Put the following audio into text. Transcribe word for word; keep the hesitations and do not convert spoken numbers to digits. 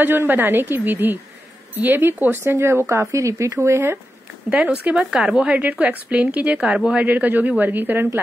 Zone बनाने की विधि, ये भी क्वेश्चन जो है वो काफी रिपीट हुए हैं। Then उसके बाद कार्बोहाइड्रेट को एक्सप्लेन कीजिए, कार्बोहाइड्रेट का जो भी वर्गीकरण।